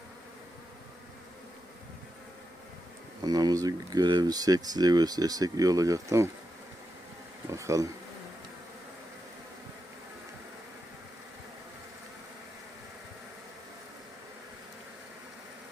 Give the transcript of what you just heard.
Anamızı görebilsek, size göstersek iyi olacaktı ama bakalım.